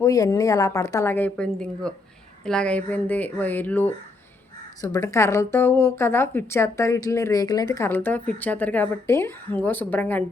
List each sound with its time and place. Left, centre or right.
0.0 s a woman's voice: centre